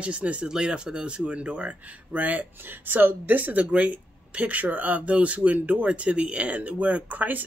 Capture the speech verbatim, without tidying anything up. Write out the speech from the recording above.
Righteousness is laid up for those who endure, right? So this is a great picture of those who endure to the end, where Christ